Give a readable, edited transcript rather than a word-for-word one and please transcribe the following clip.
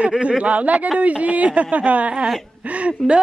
Slaap lekker, douche. Doei.